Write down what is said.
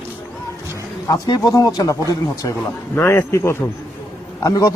আজকেই প্রথম হচ্ছে না প্রতিদিন হচ্ছে এগুলা? না, আজকে প্রথম। আমি গত